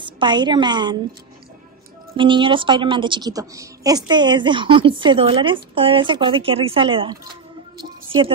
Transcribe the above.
Spider-Man. Mi niño era Spider-Man de chiquito. Este es de 11 dólares. Todavía se acuerda qué risa le da. 7.